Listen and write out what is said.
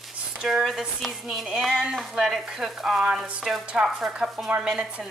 Stir the seasoning in, let it cook on the stove top for a couple more minutes, and